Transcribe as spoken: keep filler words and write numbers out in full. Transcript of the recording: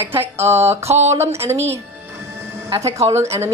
Attack a column enemy. Attack column enemy.